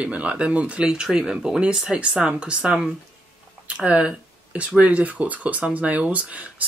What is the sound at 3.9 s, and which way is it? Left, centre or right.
Speech, right.